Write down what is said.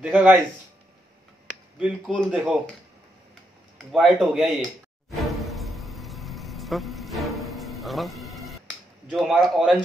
देखा गाइस, बिल्कुल देखो वाइट हो गया ये। जो हमारा ऑरेंज।